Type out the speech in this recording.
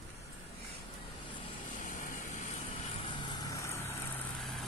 (no speech)